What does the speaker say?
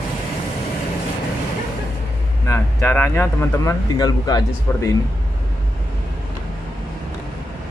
Nah, caranya teman-teman tinggal buka aja seperti ini.